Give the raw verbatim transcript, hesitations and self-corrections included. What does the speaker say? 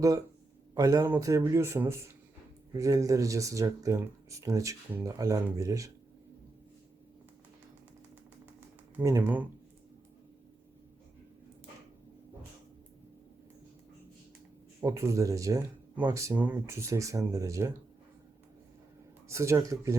Burada alarm atayabiliyorsunuz. yüz elli derece sıcaklığın üstüne çıktığında alarm verir. Minimum otuz derece, maksimum üç yüz seksen derece. Sıcaklık birimi.